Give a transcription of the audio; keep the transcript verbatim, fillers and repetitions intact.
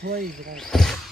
Ouais,